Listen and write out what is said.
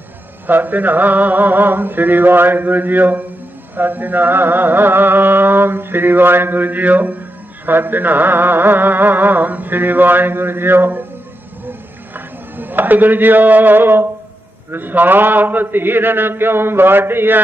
सतनाम श्री वाहेगुरु जीओ। सतनाम श्री वाहेगुरु जीओ। सतनाम श्री वाहेगुरु जीओ। वाहेगुरु जीओ। विसाख धीरन क्यों वाढियै।